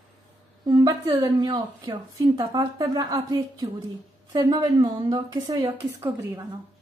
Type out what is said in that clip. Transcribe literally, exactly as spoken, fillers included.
Un battito del mio occhio, finta palpebra, aprì e chiudi, fermava il mondo che i suoi occhi scoprivano.